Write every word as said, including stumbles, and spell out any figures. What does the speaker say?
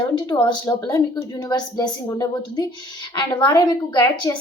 Seventy two hours లోపల మీకు universe blessing ఉండబోతుంది. అండ్ వారే మీకు గైడ్ చేస్తారు.